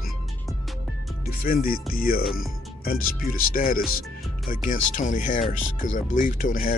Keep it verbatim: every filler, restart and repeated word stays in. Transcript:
defend the, the um, undisputed status against Tony Harris, 'cause I believe Tony Harris.